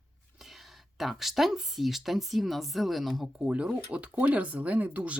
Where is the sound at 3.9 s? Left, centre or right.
Right.